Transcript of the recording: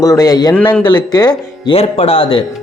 உங்களுடைய எண்ணங்களுக்கு ஏற்படாது.